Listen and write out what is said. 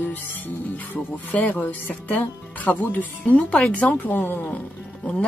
s'il faut refaire certains travaux dessus. Nous, par exemple, on